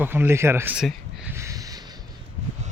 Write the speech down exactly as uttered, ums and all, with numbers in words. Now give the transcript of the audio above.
কখন লিখে রাখছে।